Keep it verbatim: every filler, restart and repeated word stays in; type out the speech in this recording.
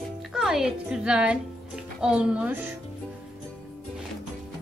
Gayet güzel olmuş.